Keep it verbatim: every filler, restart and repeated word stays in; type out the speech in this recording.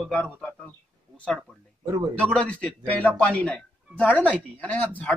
गार होतं, आता ओसाड पडलंय. बरोबर आहे. दगड दिसते, प्यायला पाणी नाही, झाडं नाही ती. आणि ह्या झाड.